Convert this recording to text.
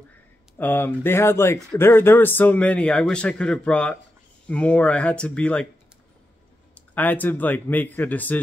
They had like, there were so many. I wish I could have brought more. I had to like make a decision.